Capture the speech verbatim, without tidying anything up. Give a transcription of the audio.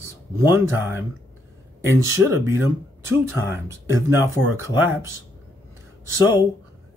One time and should have beat him two times, if not for a collapse. So